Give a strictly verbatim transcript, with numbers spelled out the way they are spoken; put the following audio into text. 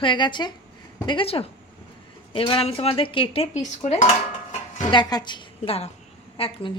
হয়ে গেছে, দেখেছো? এবার আমি তোমাদের কেটে পিস করে দেখাচ্ছি, দাঁড়াও এক মিনিট।